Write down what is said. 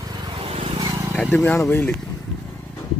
கடுமையான வெயில்.